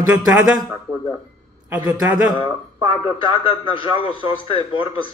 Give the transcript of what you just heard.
Do tada? Tako da, A do tada? Pa do tada, nažalost, ostaje borba.